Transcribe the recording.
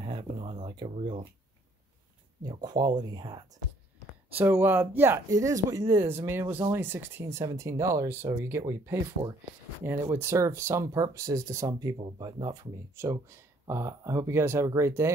Happen on like a real, quality hat. So yeah, it is what it is. I mean, it was only $16, $17, so you get what you pay for, and it would serve some purposes to some people, but not for me. So I hope you guys have a great day.